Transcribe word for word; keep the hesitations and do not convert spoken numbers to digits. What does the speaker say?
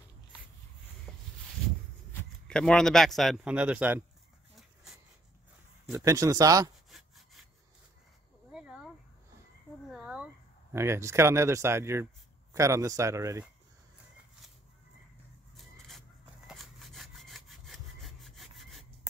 Cut more on the back side, on the other side. Is it pinching the saw? A little. No. Okay, just cut on the other side. You're cut on this side already.